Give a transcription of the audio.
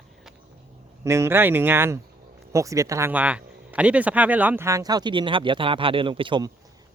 1 ไร่1งาน61 ตารางวา อันนี้เป็นสภาพแวดล้อมทางเข้าที่ดินนะครับ เดี๋ยวธาราพาเดินลงไปชม